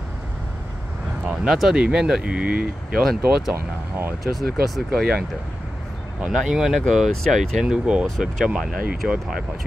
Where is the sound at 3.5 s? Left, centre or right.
Right.